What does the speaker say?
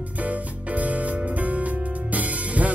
(no speech)